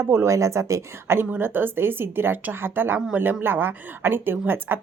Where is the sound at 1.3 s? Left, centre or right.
Right.